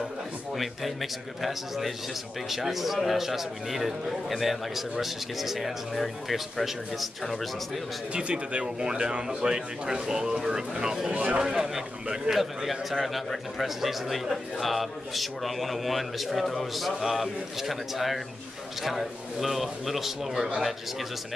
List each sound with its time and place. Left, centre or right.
1.4 s a man's voice: centre
8.1 s speech: right
11.1 s speech: right
11.4 s a man's voice: centre